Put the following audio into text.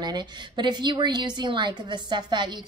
In it. But if you were using like the stuff that you